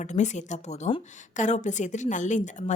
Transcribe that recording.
மட்டுமே சேர்த்தா போதும். கருவேப்பிலை சேர்த்துட்டு நல்லா இந்த